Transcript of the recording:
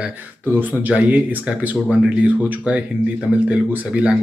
है। तो दोस्तों जाइए, इसका एपिसोड 1 रिलीज हो चुका है, हिंदी, तमिल, तेलुगु सभी लैंग्वेज।